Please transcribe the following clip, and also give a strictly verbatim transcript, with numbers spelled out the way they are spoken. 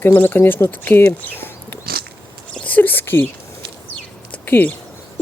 У мене, звісно, такі сільські. Такі.